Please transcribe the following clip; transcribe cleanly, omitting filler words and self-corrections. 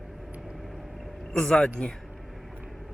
Задні.